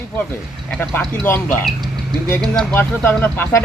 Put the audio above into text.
হবে একটা পাখি লম্বা, কিন্তু এখানে যখন বসবে তখন আর পাশাটা।